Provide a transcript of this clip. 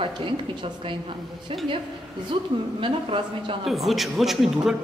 Փակենք միջազգային հանրություն եւ զուտ մենակ ռազմի ճանապարհ։ Ոչ մի դուռ էլ։